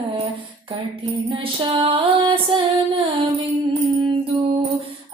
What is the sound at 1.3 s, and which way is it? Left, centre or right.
Music, right.